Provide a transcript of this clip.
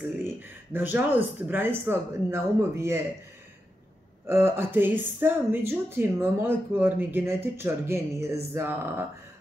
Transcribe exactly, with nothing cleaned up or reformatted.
Nažalost, Branislav Naumov je ateista, međutim, molekularni genetičar, genije za